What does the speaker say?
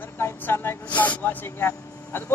அதற்காக இன்ஷா அல்லாஹ் எங்களுக்காக துஆ செய்யுங்க. அது.